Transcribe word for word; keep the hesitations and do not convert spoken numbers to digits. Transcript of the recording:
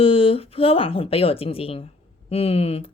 เพื่อหวังผลประโยชน์จริงๆ อืม